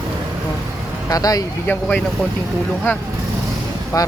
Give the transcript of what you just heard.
Oh. Tatay, bigyan ko kayo ng konting tulong ha. Para